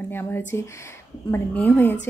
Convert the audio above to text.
মানে আমার যে মেয়ে হয়েছে।